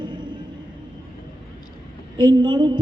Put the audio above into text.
এই।